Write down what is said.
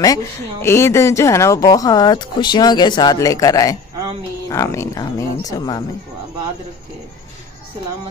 में ईद जो है ना वो बहुत खुशियों के साथ लेकर आए। आमीन आमीन आमीन सुम्मा आमीन। आबाद रखे, सलामत।